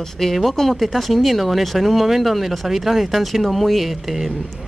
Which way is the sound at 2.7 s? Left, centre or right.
Centre.